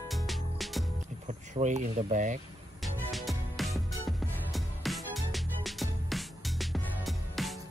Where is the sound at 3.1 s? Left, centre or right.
Centre.